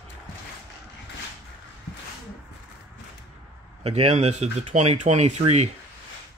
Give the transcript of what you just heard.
Again, this is the 2023